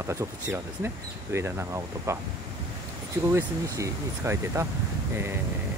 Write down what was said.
たちょっと違うんですね。上田長尾とか、越後上杉氏に仕えてた、